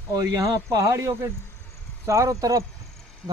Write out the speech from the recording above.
और यहाँ पहाड़ियों के चारों तरफ।